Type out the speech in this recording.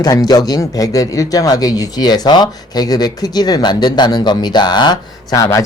간격인 100을 일정하게 유지해서 계급의 크기를 만든다는 겁니다. 자,